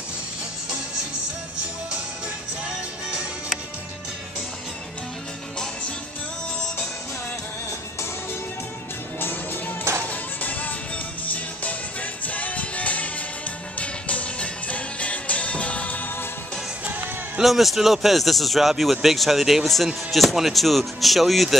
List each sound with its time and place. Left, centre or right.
3.1 s music: centre
10.0 s music: left
12.3 s music: left
17.4 s speech: centre